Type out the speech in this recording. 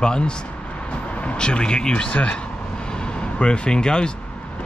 Buttons until we get used to where everything goes.